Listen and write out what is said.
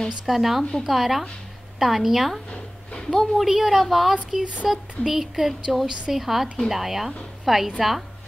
उसका नाम पुकारा, तानिया। वो मुड़ी और आवाज़ की सख्त देखकर जोश से हाथ हिलाया, फ़ाइज़ा।